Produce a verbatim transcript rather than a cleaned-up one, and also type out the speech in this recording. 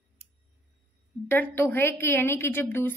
डर तो है कि यानी कि जब दूसरे।